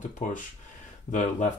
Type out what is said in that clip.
To push the left.